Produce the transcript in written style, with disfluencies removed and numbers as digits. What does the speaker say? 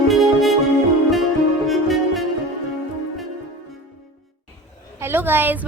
Hello guys.